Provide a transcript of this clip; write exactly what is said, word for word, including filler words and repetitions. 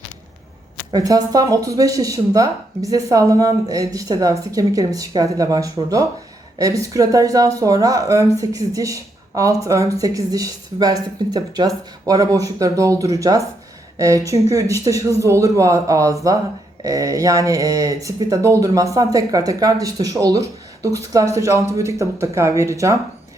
Evet, hastam otuz beş yaşında, bize sağlanan e, diş tedavisi kemik erimesi şikayetiyle başvurdu. E, biz küretajdan sonra ön sekiz diş, alt ön sekiz diş fiber splint yapacağız. Bu ara boşlukları dolduracağız. E, çünkü diş taşı hızlı olur bu ağızda. E, yani e, splintle doldurmazsan tekrar tekrar diş taşı olur. Doku sıkılaştırıcı antibiyotik de mutlaka vereceğim.